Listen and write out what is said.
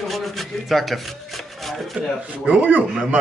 Tack, Leif. Jo, jo, men man